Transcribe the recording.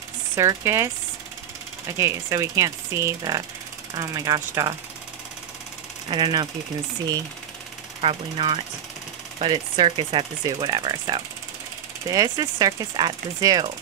Circus. Okay, so we can't see the, oh my gosh, duh. I don't know if you can see. Probably not. But it's Circus at the Zoo, whatever. So this is Circus at the Zoo.